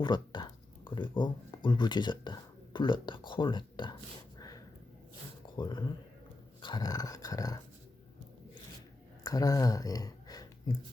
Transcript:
울었다. 그리고 울부짖었다. 불렀다. Call했다. Call. 가라, 가라, 가라. 예.